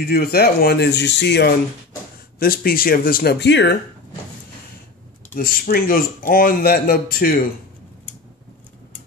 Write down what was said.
You do with that one is you see on this piece you have this nub here. The spring goes on that nub too.